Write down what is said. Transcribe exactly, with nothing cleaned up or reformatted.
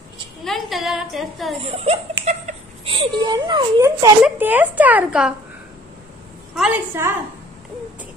என்னன்னு தெரியல, டேஸ்டா இருக்கு. என்ன இதுன்னு தெரியல, டேஸ்டா இருக்கா? ஹார்லிக்ஸா?